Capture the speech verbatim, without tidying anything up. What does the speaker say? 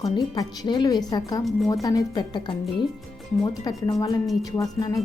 పచ్చిరొయ్యలు వేసాక మూత అనేది పెట్టకండి. మూత పెట్టడం వల్ల నీచు వాసన అనేది.